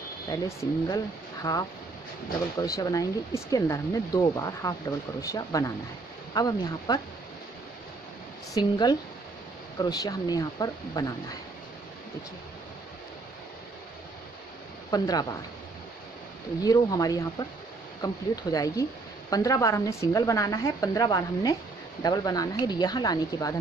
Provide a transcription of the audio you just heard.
पहले single half double crochet बनाएंगे, इसके अंदर हमने 2 बार half double crochet बनाना है। अब हम यहाँ पर सिंगल क्रोशिया हमने यहाँ पर बनाना है। देखिए 15 बार, तो ये रो हमारी यहाँ पर कंप्लीट हो जाएगी। 15 बार हमने सिंगल बनाना है, 15 बार हमने डबल बनाना है। यहाँ लाने के बाद।